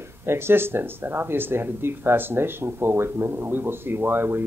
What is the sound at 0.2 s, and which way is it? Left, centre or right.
Speech, right.